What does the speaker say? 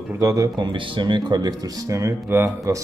Buradadır. Kombi sistemi, kollektor sistemi və qaz.